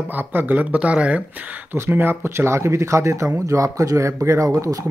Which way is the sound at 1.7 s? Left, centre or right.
Right.